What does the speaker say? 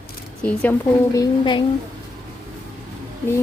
สีชมพูบิงแบง บิง.